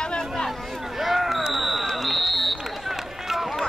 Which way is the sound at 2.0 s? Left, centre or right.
Centre.